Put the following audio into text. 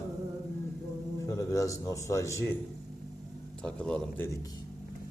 Şöyle biraz nostalji takılalım dedik.